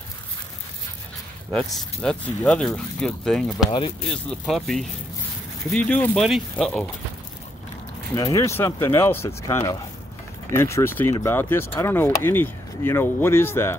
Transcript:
That's the other good thing about it is the puppy. What are you doing, buddy? Uh-oh. Now here's something else that's kind of interesting about this. I don't know any, you know, what is that?